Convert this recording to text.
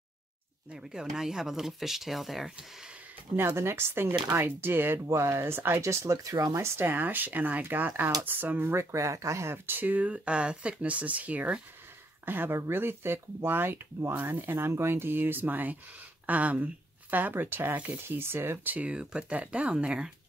There we go. Now you have a little fishtail there. Now the next thing that I did was I just looked through all my stash and I got out some rickrack. I have two thicknesses here. I have a really thick white one, and I'm going to use my Fabri-Tac adhesive to put that down there.